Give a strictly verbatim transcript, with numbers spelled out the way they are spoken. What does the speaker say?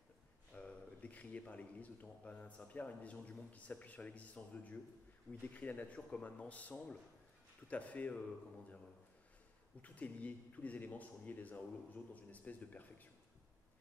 euh, décrié par l'Église, autant Bernardin de Saint-Pierre a une vision du monde qui s'appuie sur l'existence de Dieu, où il décrit la nature comme un ensemble tout à fait, euh, comment dire, où tout est lié, tous les éléments sont liés les uns aux autres dans une espèce de perfection.